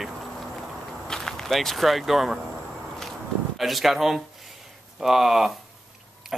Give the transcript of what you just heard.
Thanks, Craig Dormer. I just got home. I